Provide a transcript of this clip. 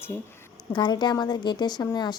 গাড়িটা আমাদের গেটের সামনে আসা।